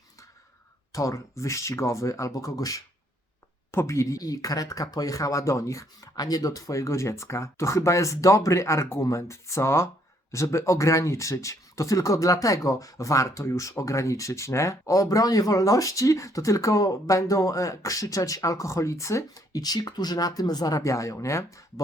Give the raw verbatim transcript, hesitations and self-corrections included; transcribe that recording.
Tor wyścigowy albo kogoś pobili i karetka pojechała do nich, a nie do twojego dziecka. To chyba jest dobry argument, co? Żeby ograniczyć. To tylko dlatego warto już ograniczyć, nie? O obronie wolności to tylko będą e, krzyczeć alkoholicy i ci, którzy na tym zarabiają, nie? Bo